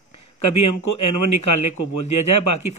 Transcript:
कभी हमको N1 निकालने को बोल दिया जाए, बाकी।